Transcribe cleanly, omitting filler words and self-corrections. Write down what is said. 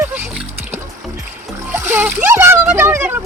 বাবা।